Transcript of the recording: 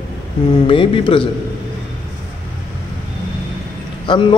May be present. I'm not.